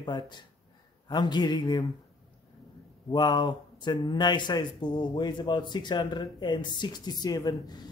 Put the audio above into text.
But I'm getting them. Wow, it's a nice size bull, weighs about 667.